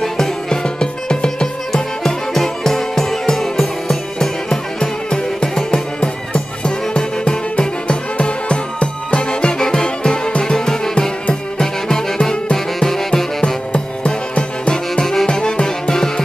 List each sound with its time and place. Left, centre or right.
0.0 s music: centre
1.7 s music: centre
4.7 s music: left
6.6 s music: left; by 13.2 s centre
14.7 s music: centre
15.2 s music: left